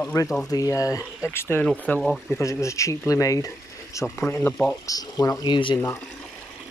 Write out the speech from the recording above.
Got rid of the external filter because it was cheaply made, so I put it in the box. We're not using that.